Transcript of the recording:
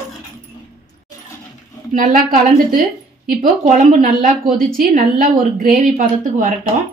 நல்லா கலந்துட்டு இப்போ குழம்பு நல்லா கொதிச்சு நல்லா ஒரு கிரேவி பதத்துக்கு வரட்டும்.